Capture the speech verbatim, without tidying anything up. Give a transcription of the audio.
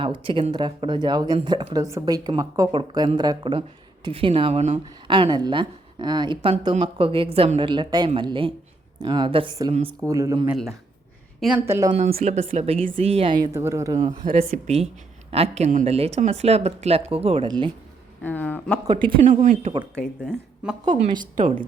ಉಚ್ಚಿಗೆಂದ್ರ ಹಾಕೊಡು, ಜಾವ್ಗೆಂದ್ರ ಹಾಕೊಡು, ಸುಬೈಕ್ ಮಕ್ಕೋ ಕೊಡ್ಕೊ ಎಂದ್ರ ಹಾಕೊಡು, ಟಿಫಿನ್ ಆವಣು ಆಣೆಲ್ಲ. ಇಪ್ಪಂತೂ ಮಕ್ಕೋಗೆ ಎಕ್ಸಾಮ್ನೆಲ್ಲ ಟೈಮಲ್ಲಿ ದರ್ಸಲುಮ್ ಸ್ಕೂಲುಲುಮ್ ಎಲ್ಲ. ಈಗಂತೆಲ್ಲ ಒಂದೊಂದು ಸುಲಭ ಸುಲಭ ಈಸಿ ಆಯ್ದು ಬರೋರು ರೆಸಿಪಿ ಹಾಕ್ಯಂಗುಂಡಲ್ಲಿ ಚುಮ್ಮ ಸುಲಭತ್ಲಾಕೋ ಗೋಡಲ್ಲಿ ಮಕ್ಕಳು ಟಿಫಿನಿಗೂ ಇಟ್ಟು ಕೊಡ್ಕೈದು ಮಕ್ಕಳಿಗೂ ಇಷ್ಟ ಹೊಡಿದು.